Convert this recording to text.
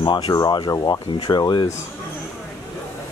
Maharaja Walking Trail is.